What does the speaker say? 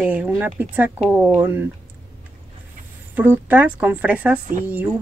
Una pizza con frutas, con fresas y uva.